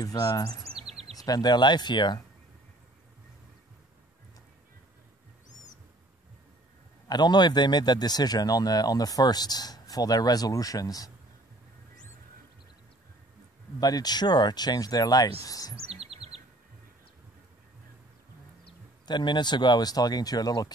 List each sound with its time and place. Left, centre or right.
0.0 s a man's voice: left
7.1 s a man's voice: left
13.7 s a man's voice: left
19.0 s a man's voice: left